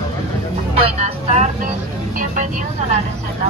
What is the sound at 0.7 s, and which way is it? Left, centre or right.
Vehicle, right.